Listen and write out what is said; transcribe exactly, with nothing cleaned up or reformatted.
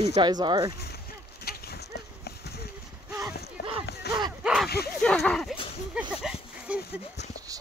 You guys are.